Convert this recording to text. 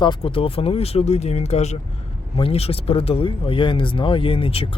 Ставку телефонуєш людині, він каже: "Мені щось передали, а я й не знаю, я й не чекав".